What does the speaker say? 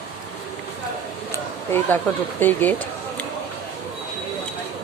এই দেখো ঢুকতেই গেট।